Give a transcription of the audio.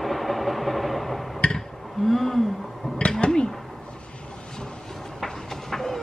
Yummy.